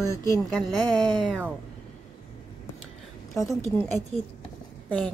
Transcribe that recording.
กินกันแล้ว เราต้องกินไอ้ที่แตง